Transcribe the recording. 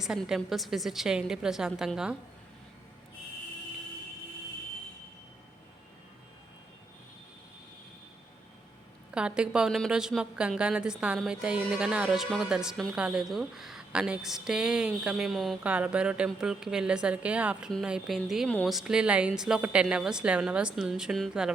అన్ని temples visit చేయండి ప్రశాంతంగా. కార్తీక పౌర్ణమి రోజు మాకు గంగా నది స్నానం అయితే అయ్యింది, కానీ ఆ రోజు మాకు దర్శనం కాలేదు. ఆ నెక్స్ట్ డే ఇంకా మేము కాలభైరవ టెంపుల్కి వెళ్ళేసరికి ఆఫ్టర్నూన్ అయిపోయింది. మోస్ట్లీ లైన్స్లో ఒక 10 అవర్స్ 11 అవర్స్ నుంచున్న తర్వాత.